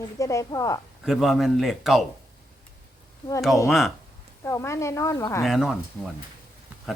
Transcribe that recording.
จะได้พ่อ คิดว่าแม่นเลขเก้า งวดนี้ เก้ามา เก่ามาแน่นอนบ่ค่ะ แน่นอนงวดนี้